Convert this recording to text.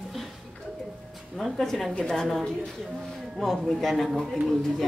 なんか知らんけど、毛布みたいなのがお気に入りじゃ。